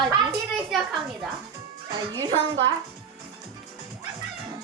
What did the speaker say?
파티를 시작합니다. 자, 유령과.